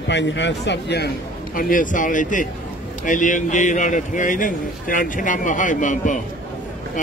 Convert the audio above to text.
បញ្ហាសពយ៉ាងអត់មានសល់អីទេហើយលៀងនិយាយរាល់ថ្ងៃហ្នឹងច្រើនឆ្នាំមកហើយបងប្អូន។